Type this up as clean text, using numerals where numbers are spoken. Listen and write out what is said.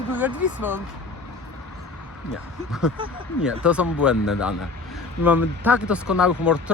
Nad Wisłą. Nie. Nie, to są błędne dane. My mamy tak doskonały humor.